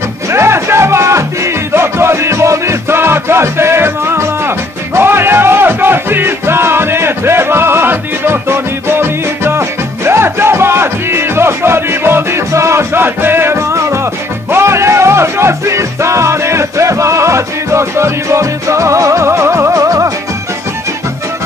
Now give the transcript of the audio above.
Ne treba ti doktor ni bolnica kad te mala, moje oko sisa, ne treba ti doktor ni bolnica, ne treba ti doktor ni bolnica kad te mala, moje oko sisa, ne treba ti doktor ni bolnica.